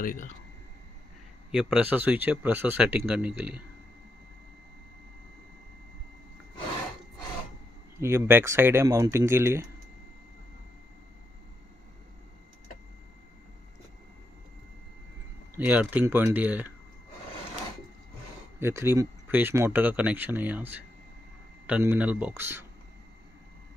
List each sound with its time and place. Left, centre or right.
0.0 s speech: left
1.5 s speech: centre
8.0 s speech: centre
15.5 s speech: centre
18.6 s speech: centre